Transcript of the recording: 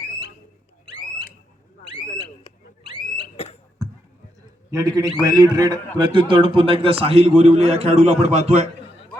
या ठिकाणी एक व्हॅलिड रेड, प्रत्युत्तर पुन्हा एकदा साहिल गोरिवले या खेळाडूला आपण पाहतोय.